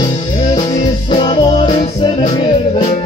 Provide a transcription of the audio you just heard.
Que si su amor se me pierde,